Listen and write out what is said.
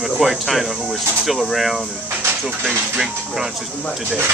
McCoy Tyner, who is still around and still plays great concerts today.